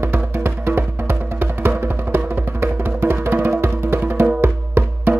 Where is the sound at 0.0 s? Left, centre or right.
Right.